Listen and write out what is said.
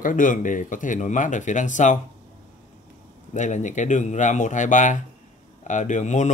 Các đường để có thể nối mát ở phía đằng sau. Đây là những cái đường ra 1, 2, 3, đường mono.